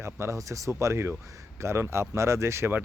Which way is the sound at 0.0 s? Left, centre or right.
Right.